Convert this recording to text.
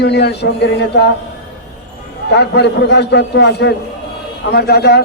Union সংঘের নেতা। তারপরে প্রকাশ দত্ত আছেন আমার দাদা।